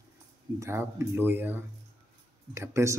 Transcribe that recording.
That lawyer, the person.